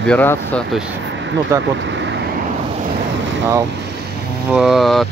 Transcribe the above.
Добираться, то есть, ну так вот, в